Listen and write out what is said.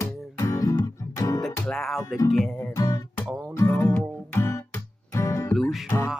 To the cloud again. Oh no. Lucia.